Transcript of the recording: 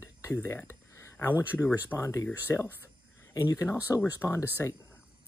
to that. I want you to respond to yourself, and you can also respond to Satan.